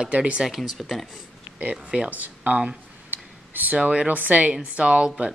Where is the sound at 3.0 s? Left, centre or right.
Right.